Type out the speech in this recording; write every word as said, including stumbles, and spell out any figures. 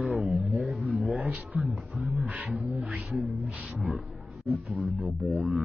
Novi Lasting Finish ruž za usne. Dugotrajna boja.